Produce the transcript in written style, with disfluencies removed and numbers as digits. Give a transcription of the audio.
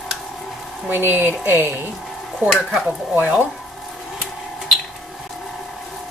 We need a quarter cup of oil.